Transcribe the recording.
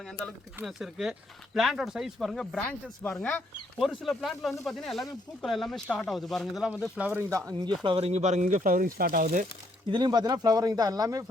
எந்த அளவுக்கு திக்னஸ் இருக்குது, பிளான்ட்டோட சைஸ் பாருங்கள், பிரான்ச்சஸ் பாருங்கள். ஒரு சில பிளான்ட்ல வந்து பார்த்தீங்கன்னா எல்லாமே பூக்கள் எல்லாமே ஸ்டார்ட் ஆகுது பாருங்கள். இதெல்லாம் வந்து ஃப்ளவரிங் தான். இங்கே ஃப்ளவரிங் பாருங்கள், இங்கே ஃப்ளவரிங் ஸ்டார்ட் ஆகுது. இதுலேயும் பார்த்தீங்கன்னா ஃப்ளவரிங் தான் எல்லாமே.